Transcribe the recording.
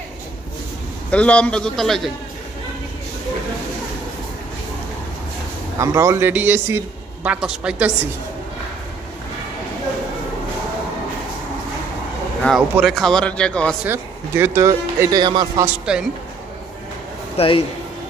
তাহলে আমরা দোতলায় যাই। আমরা অলরেডি এসির বাতাস পাইতেছি। হ্যাঁ, উপরে খাবারের জায়গা আছে। যেহেতু এটাই আমার ফার্স্ট টাইম, তাই।